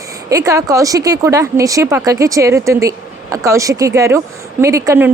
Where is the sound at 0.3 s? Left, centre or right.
Centre.